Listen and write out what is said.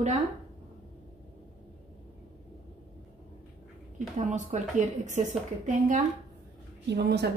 Quitamos cualquier exceso que tenga y vamos a